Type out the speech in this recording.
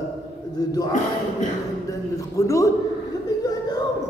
The dua in the qunut, you can make dua at home.